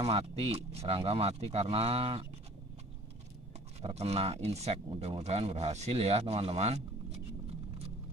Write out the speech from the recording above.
Mati, serangga mati karena terkena insek. Mudah-mudahan berhasil ya teman-teman.